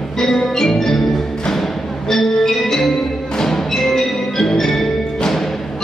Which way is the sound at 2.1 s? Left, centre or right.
Centre.